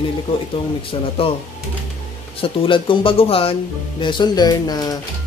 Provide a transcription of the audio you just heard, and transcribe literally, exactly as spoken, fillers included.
Binili ko itong mixer na to. Sa tulad kong baguhan, lesson learned na.